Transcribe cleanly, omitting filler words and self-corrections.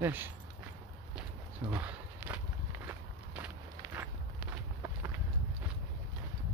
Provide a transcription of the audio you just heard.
Fish. So.